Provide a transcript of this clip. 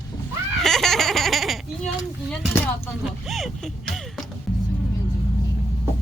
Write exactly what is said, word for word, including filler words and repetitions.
이 년 이 년 전에 왔던 곳.